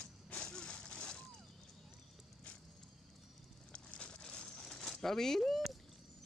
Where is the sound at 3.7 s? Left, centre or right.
Left.